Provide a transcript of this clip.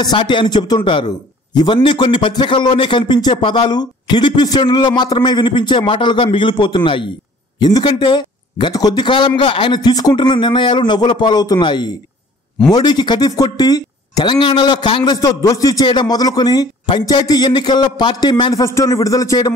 సాటి అని చెబుతుంటారు. ఇవన్నీ కొన్ని పత్రికల్లోనే కనిపించే పదాలు టీడీపీ శ్రేణుల్లో మాత్రమే వినిపించే మాటలుగా మిగిలిపోతున్నాయి. ఎందుకంటే గత కొద్ది కాలంగా ఆయన తీసుకుంటున్న నిర్ణయాలు నవ్వుల పాలవుతున్నాయి. మోడీకి కటీఫ్ కొట్టి తెలంగాణలో కాంగ్రెస్తో దోస్తీ చేయడం మొదలుకొని పంచాయతీ ఎన్నికల్లో పార్టీ మేనిఫెస్టోను విడుదల చేయడం.